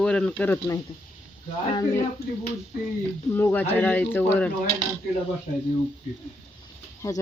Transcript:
वरण करत नाही. काय तरी आपली बोलते. मुगाच्या डाळीचं वरण. तिला बसायचं उपटीत. ह्याच्या.